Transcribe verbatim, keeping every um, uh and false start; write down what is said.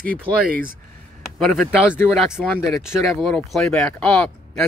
Plays. But if it does do what X L M did, it should have a little playback up.